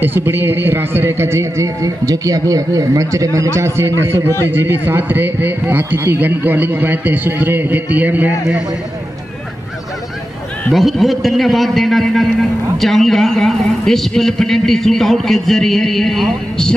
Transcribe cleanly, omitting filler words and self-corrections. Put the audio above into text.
Esu badi rasa re kaji, जो कि abu मंच रे मंचासीन esu बुद्धिजीवी साथ रे अतिथिगण को aling paete esu pure BTM में बहुत बहुत धन्यवाद देना चाहूंगा। इस पल penalty shoot out के जरिए।